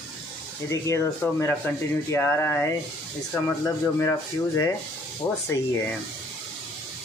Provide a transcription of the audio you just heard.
ये देखिए दोस्तों, मेरा कंटिन्यूटी आ रहा है, इसका मतलब जो मेरा फ्यूज़ है वो सही है।